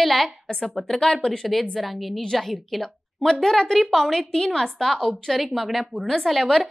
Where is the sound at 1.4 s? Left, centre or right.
Centre.